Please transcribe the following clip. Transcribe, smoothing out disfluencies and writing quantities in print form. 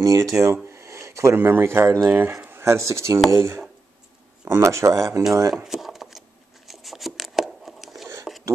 Needed to. Put a memory card in there. Had a 16 gig. I'm not sure what happened to it.